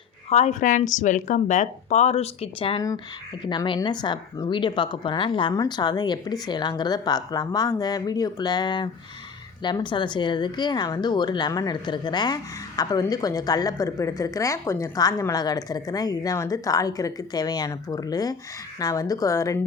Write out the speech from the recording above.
Hi friends, welcome back Paru's kitchen. இன்றைக்கி நம்ம என்ன வீடியோ பார்க்க போகிறோன்னா, லெமன் சாதம் எப்படி செய்யலாங்கிறத பார்க்கலாம். வாங்க வீடியோக்குள்ளே. லெமன் சாதம் செய்கிறதுக்கு நான் வந்து ஒரு லெமன் எடுத்துருக்கிறேன். அப்புறம் வந்து கொஞ்சம் கடலப்பருப்பு எடுத்துருக்கிறேன், கொஞ்சம் காஞ்ச மிளகாய் எடுத்துருக்கிறேன். இதுதான் வந்து தாளிக்கிறதுக்கு தேவையான பொருள். நான் வந்து ரெண்டு.